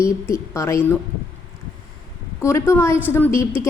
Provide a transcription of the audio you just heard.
ദീപ്തി പറയുന്നു. കുറിപ്പ് വായിച്ചതും ദീപ്തിക്ക്.